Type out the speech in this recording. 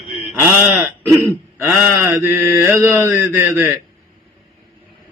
అది ఏదో.